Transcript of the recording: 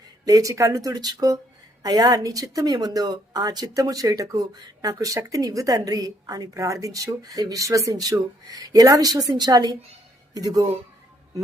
లేచి కళ్ళు తుడుచుకో. అయ్యా, నీ చిత్తం ఏముందో ఆ చిత్తము చేయుటకు నాకు శక్తిని ఇవ్వు తండ్రి అని ప్రార్థించు, విశ్వసించు. ఎలా విశ్వసించాలి? ఇదిగో.